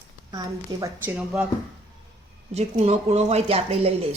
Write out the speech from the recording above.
આ રીતે વચ્ચેનો ભાગ જે કૂણો કૂણો હોય તે આપણે લઈ લઈશું.